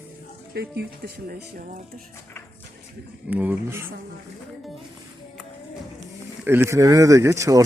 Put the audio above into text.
Belki yurt dışında yaşıyorlardır. Ne olabilir? Elif'in evine de geç.